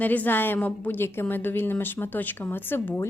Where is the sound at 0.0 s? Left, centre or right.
Left.